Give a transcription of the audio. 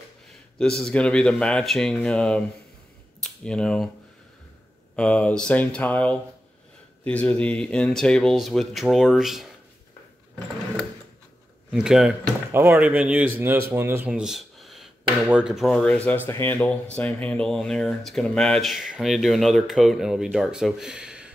This is going to be the matching, same tile. These are the end tables with drawers. Okay, I've already been using this one. This one's been a work in progress. That's the handle, same handle on there. It's going to match. I need to do another coat and it'll be dark. So